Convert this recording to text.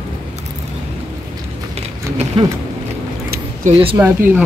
So yes, my people.